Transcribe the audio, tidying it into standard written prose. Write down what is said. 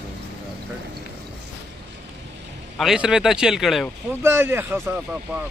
هغې سره به تا چل کړی و. خدای دې خساته پاک.